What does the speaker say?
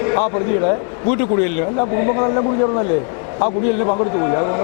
ആ പ്രതിയുടെ വീട്ടിൽ കുടിയലിന് എല്ലാ കുടുംബങ്ങളെല്ലാം കൂടി ചേർന്നല്ലേ ആ കുടിയലിന് പങ്കെടുത്തു പോയി. അത്.